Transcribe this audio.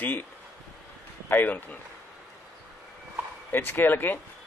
G 5 ఉంటుంది. హెచ్కేలకి.